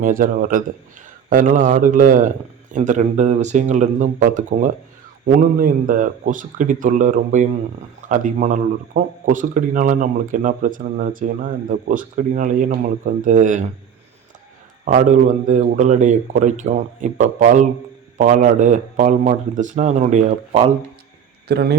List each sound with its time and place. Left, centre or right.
0.0 s speech: right
14.8 s speech: right
21.4 s speech: right